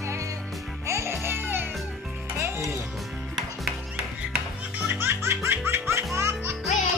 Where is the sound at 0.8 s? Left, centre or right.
Right.